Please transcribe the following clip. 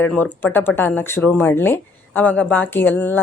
2-3 ಪಟ ಪಟ ಅನ್ನೋಕ್ಕೆ ಶುರು ಮಾಡಲಿ. ಆವಾಗ ಬಾಕಿ ಎಲ್ಲ.